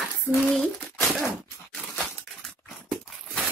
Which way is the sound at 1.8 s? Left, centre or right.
Centre.